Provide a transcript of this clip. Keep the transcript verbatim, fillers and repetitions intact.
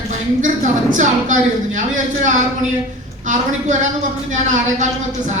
ഭയങ്കര തിളച്ച ആൾക്കാരായിരുന്നു. ഞാൻ വിചാരിച്ചു ഒരു ആറ് മണി ആറ് മണിക്ക് വരാന്ന് പറഞ്ഞിട്ട് ഞാൻ ആറേകാലിന് പത്ത്.